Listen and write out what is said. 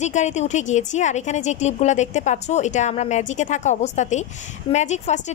গাড়িতে উঠে গিয়েছি। আর এখানে যে ক্লিপগুলো দেখতে পাচ্ছ এটা আমরা ম্যাজিকে থাকা অবস্থাতেই ম্যাজিক ফার্স্টে।